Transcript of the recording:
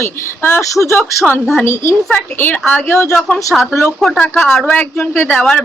সুযোগ সন্ধানী। ইনফ্যাক্ট এর আগেও যখন 7 লক্ষ টাকা আরো একজনকে দেওয়ার